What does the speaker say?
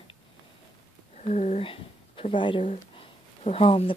Her provider, her home, the